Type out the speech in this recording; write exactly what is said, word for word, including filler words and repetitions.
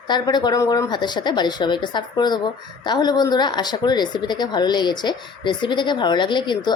তারপরে গরম গরম ভাতের সাথে বাড়ির সবাইকে সার্ভ করে দেবো। তাহলে বন্ধুরা, আশা করি রেসিপি থেকে ভালো লেগেছে। রেসিপি থেকে ভালো লাগলে কিন্তু।